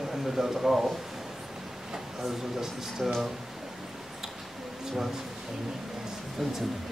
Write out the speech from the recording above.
Wochenende da drauf. Also das ist der 20. 15.